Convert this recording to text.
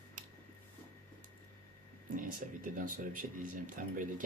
Neyse, videodan sonra bir şey diyeceğim. Tam böyle.